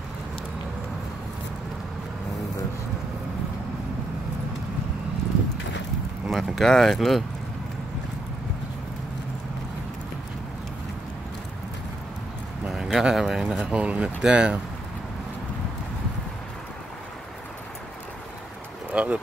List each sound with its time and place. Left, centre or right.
6.2 s speech: centre
12.6 s speech: centre
18.9 s vehicle: centre